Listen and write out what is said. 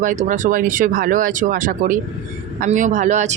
তোমরা সবাই নিশ্চয়ই ভালো আছো, আশা করি। আমিও ভালো আছি।